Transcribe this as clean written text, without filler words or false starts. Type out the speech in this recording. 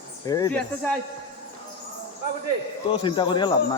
এই তো চিন্তা করিয়া লাভ নাই।